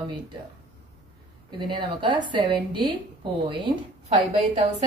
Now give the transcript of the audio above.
ഇതിനെ നമുക്ക് 70.5 by thousand.